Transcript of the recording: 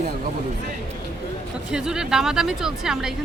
তো খেজুরের দামাদামি চলছে, আমরা এখান।